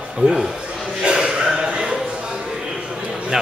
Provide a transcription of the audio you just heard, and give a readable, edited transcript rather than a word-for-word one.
Ooh. Now